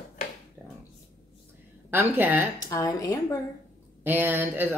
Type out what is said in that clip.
I'm Kat. I'm Amber. And as